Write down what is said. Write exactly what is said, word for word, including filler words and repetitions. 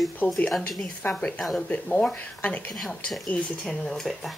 Pull the underneath fabric a little bit more, and it can help to ease it in a little bit better.